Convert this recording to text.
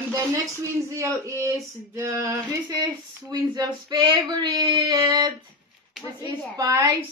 The next Winzel is this is Winzel's favorite. This is pie.